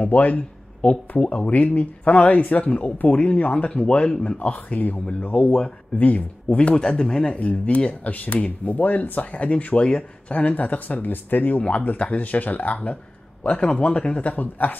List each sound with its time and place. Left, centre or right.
0.1 s speech: left
5.2 s speech: left
6.7 s speech: left
7.3 s speech: left
11.7 s speech: left
13.4 s speech: left
14.3 s speech: left